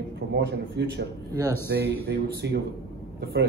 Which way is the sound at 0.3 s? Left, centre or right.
Right.